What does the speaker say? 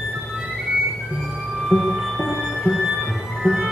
(no speech)